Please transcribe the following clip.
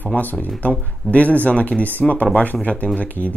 Informações. Então, deslizando aqui de cima para baixo, nós já temos aqui.